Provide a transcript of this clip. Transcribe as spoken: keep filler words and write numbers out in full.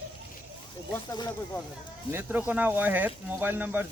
এই বস্তাগুলো কই পাওয়া যাবে? Netrokona Wahed, mobile number.